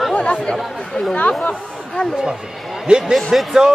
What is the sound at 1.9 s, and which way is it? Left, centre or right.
Speech, centre.